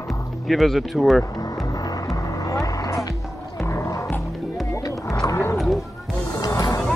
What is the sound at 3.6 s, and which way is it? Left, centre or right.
Music, left.